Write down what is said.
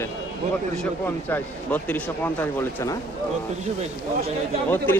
3250। 3250 বলেছে না? 32।